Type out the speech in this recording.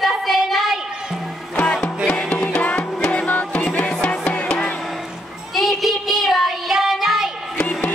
させない。勝手に何でも決めさせない。 TPP はいらない。